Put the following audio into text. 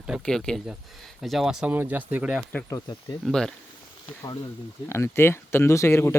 Okay. जास्त याच्या वासामुळे जास्त इकडे अट्रॅक्ट होतात ते. ते काढून झालं त्यांची. आणि ते तंदूस वगैरे कुठं?